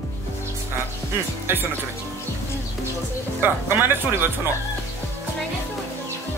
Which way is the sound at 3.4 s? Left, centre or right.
Right.